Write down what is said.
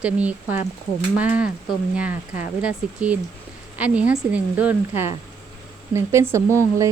จะมีความขมมาก ต้มยากค่ะ เวลาสิกิน อันนี้เฮาสินึ่งโดนค่ะ นึ่งเป็นชั่วโมงเลย